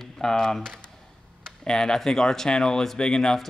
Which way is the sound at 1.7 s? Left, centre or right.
Centre.